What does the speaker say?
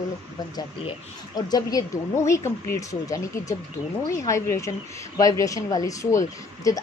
बन जाती है। और जब ये दोनों ही कंप्लीट सोल, यानी कि जब दोनों ही हाई वाइब्रेशन वाली सोल जब।